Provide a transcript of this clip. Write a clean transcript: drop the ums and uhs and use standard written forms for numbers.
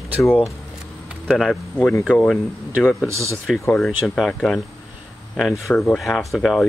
tool, then I wouldn't go and do it, but this is a 3/4 inch impact gun, and for about half the value.